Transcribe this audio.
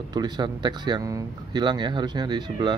Tulisan teks yang hilang ya, harusnya di sebelah.